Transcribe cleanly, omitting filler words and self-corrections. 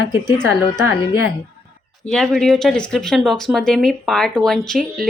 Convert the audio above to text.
किती चालवता आलेली आहे. या व्हिडिओच्या डिस्क्रिप्शन बॉक्समध्ये मी पार्ट 1ची.